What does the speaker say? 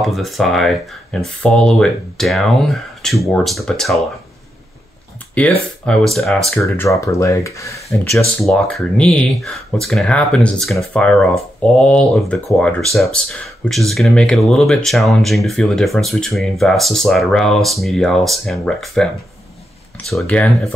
Of the thigh and follow it down towards the patella. If I was to ask her to drop her leg and just lock her knee, what's going to happen is it's going to fire off all of the quadriceps, which is going to make it a little bit challenging to feel the difference between vastus lateralis, medialis, and rec fem. So again, if